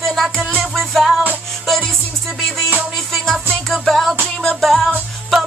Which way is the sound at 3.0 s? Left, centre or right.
Centre.